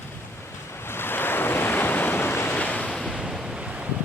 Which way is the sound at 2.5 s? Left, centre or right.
Left.